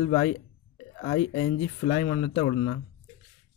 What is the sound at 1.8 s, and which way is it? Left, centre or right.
Speech, left.